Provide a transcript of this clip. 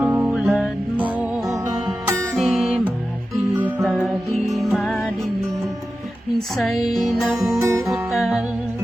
Tulad mo, di makita, di madinig, minsa'y nauutal.